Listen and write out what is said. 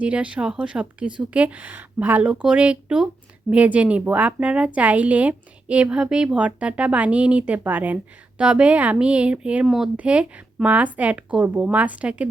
জিরা সহ সব কিছুকে ভালো করে একটু ভেজে নিব। আপনারা চাইলে এভাবেই ভর্তাটা বানিয়ে নিতে পারেন, তবে আমি এর মধ্যে মাছ অ্যাড করব। মাছটাকে।